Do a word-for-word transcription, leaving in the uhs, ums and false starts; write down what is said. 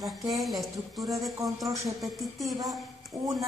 Que la estructura de control repetitiva, una.